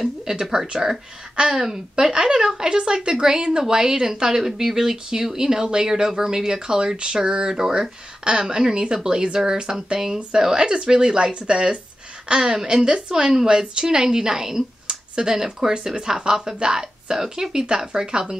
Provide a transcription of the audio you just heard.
A departure. But I don't know, I just like the gray and the white and thought it would be really cute, you know, layered over maybe a colored shirt or underneath a blazer or something. So I just really liked this. And this one was $2.99. So then of course it was half off of that. So can't beat that for a Calvin